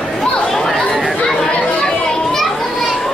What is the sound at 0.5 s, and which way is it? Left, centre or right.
Chatter, centre.